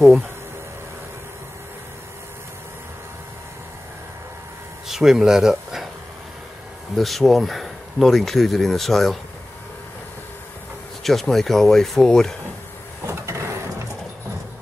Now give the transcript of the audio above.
Swim ladder, the Swan not included in the sale. Let's just make our way forward.